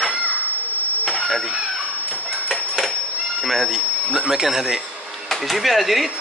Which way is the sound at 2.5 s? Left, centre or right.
Centre.